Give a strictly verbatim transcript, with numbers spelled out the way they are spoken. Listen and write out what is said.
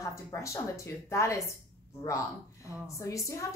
Have to brush on the tooth. That is wrong. Oh. So you still have to.